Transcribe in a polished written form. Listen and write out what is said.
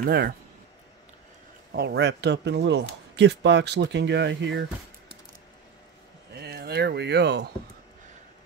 There. All wrapped up in a little gift box looking guy here. And there we go.